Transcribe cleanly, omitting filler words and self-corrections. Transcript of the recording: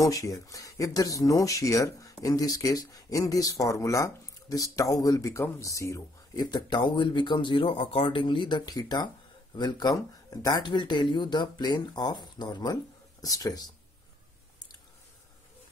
Shear. If there is no shear in this case, in this formula, this tau will become 0. If the tau will become 0, accordingly the theta will come. That will tell you the plane of normal stress.